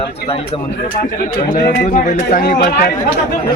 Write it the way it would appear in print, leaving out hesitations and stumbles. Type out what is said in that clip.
आमचे चांगले संबंध आहेत. पण दोन्ही बैल चांगली पळतात.